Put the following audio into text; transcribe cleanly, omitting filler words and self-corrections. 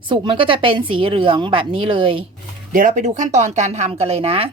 สุกมันก็จะเป็นสีเหลืองแบบนี้เลย เดี๋ยวเราไปดูขั้นตอนการทำกันเลยนะ